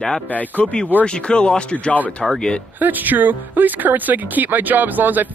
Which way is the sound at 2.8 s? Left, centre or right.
Right.